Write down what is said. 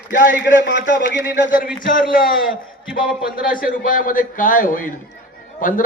या इकडे माता भगिनींना जर विचारलं की बाबा 1500 रुपयामध्ये काय होईल? 15.